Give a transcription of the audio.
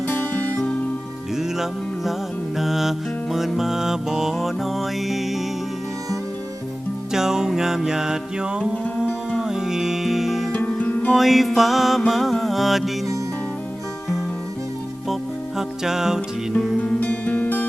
ลือล้ำล้านนา เมินมาบ่น้อย เจ้างามหยาดย้อย ห้อยฟ้ามาดิน ปบฮักเจ้าถิ่น